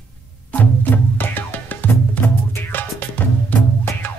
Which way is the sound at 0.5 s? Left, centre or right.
Left.